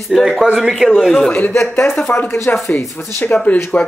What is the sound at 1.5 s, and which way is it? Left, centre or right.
Speech, left.